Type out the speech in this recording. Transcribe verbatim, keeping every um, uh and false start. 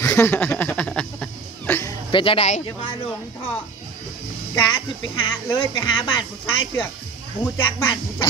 เป็นจังได อย่ามาหลงเถาะ กาสิไปหาเลยไปหาบ้านผู้ชายเถือกบูจักบ้านผู้ชาย